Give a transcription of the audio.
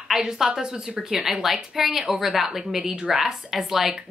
I just thought this was super cute. And I liked pairing it over that like midi dress as like